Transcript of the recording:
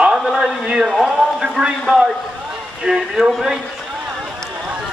Aan de leiding hier on the green bike, Jamie O'Brink.